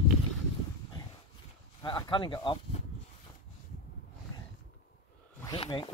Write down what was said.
I can't get up. Right.